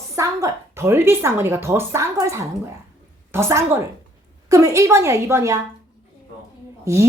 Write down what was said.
싼 걸, 덜 비싼 거니까 더 싼 걸 사는 거야. 더 싼 거를. 그러면 1번이야, 2번이야? 2번.